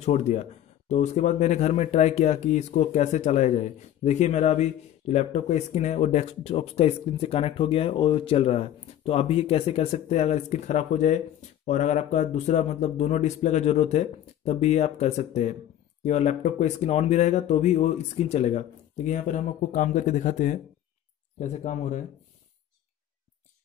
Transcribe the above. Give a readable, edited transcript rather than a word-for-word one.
छोड़ दिया। तो उसके बाद मैंने घर में ट्राई किया कि इसको कैसे चलाया जाए। देखिए मेरा अभी जो लैपटॉप का स्क्रीन है वो डेस्कटॉप का स्क्रीन से कनेक्ट हो गया है और चल रहा है। तो अभी ये कैसे कर सकते हैं, अगर स्क्रीन ख़राब हो जाए और अगर आपका दूसरा मतलब दोनों डिस्प्ले का ज़रूरत है तब भी ये आप कर सकते हैं कि और लैपटॉप का स्क्रीन ऑन भी रहेगा तो भी वो स्क्रीन चलेगा। देखिए यहाँ पर हम आपको काम करके दिखाते हैं कैसे काम हो रहा है।